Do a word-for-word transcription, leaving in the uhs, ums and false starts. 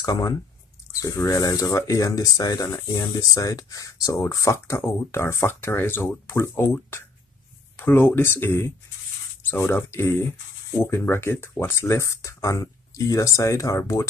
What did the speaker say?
Common. So if you realize I have A on this side and an A on this side, so I would factor out or factorize out, pull out, pull out this A. So I would have A, open bracket, what's left on either side or both.